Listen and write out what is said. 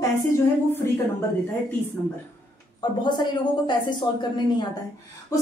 Passage जो है वो फ्री का नंबर देता है 30 नंबर, और बहुत सारे लोगों को पैसेज सॉल्व करने नहीं आता है, वो।